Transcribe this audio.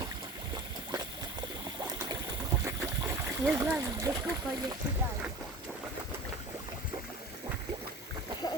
Я зразу де купа, я сідаю.